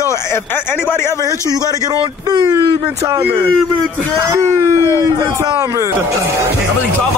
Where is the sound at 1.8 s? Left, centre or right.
Right.